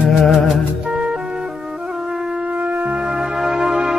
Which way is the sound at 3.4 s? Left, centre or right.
Centre.